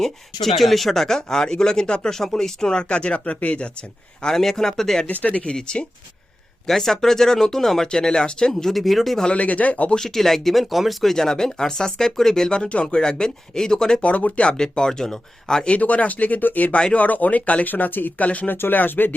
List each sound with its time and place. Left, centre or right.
0.0 s speech: centre
4.4 s speech: centre
5.0 s speech: left
6.7 s speech: centre
9.2 s speech: left
9.9 s speech: centre
14.0 s speech: left
14.5 s speech: centre
15.7 s speech: left
18.5 s speech: left